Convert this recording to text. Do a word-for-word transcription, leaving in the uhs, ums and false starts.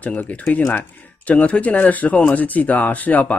整个给推进来。整个推进来的时候呢，是记得啊，是要把。